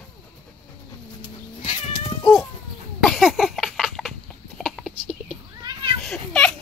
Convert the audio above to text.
Ooh. Patchy.